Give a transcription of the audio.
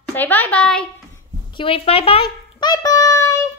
Say bye-bye. Can you wave bye-bye? Bye-bye.